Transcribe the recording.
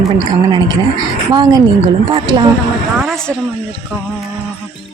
பண்ணிருக்காங்கன்னு நினைக்கிறேன். வாங்க நீங்களும் பார்க்கலாம். நம்ம தாராசுரம் வந்திருக்கோம்.